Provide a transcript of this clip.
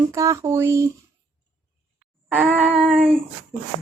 Kahoy. Ay.